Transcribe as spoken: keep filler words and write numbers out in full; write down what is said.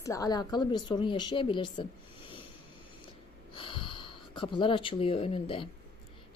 Alakalı bir sorun yaşayabilirsin. Kapılar açılıyor önünde.